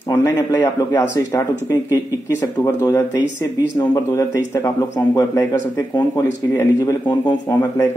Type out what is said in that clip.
Online apply आप लोग के आज से स्टार्ट हो चुके हैं। 21 अक्टूबर 2023 से 20 नवंबर 2023 तक आप लोग फॉर्म को अप्लाई कर सकते हैं। कौन कौन इसके लिए एलिजिबल, कौन कौन फॉर्म अप्लाई।